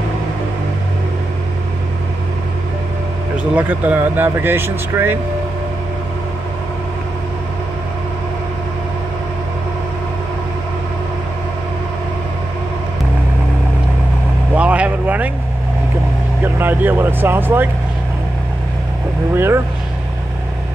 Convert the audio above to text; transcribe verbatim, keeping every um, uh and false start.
Here's a look at the navigation screen. While I have it running, you can get an idea what it sounds like from the rear.